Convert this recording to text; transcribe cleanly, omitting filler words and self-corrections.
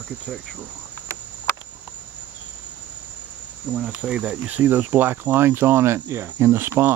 Architectural. And when I say that, you see those black lines on it? Yeah. In the spine.